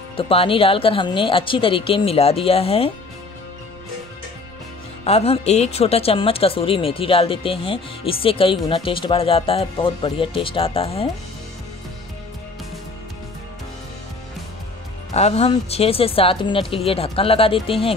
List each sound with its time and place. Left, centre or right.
0.2 s a woman's voice: left
5.0 s a woman's voice: left
15.1 s a woman's voice: left